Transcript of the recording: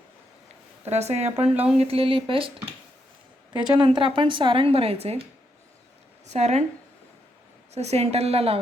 तर असं हे आपण लावून घेतलेली पेस्ट. त्याच्यानंतर आपण सारण भरायचं आहे. सारण असं सेंटरला लावायचं.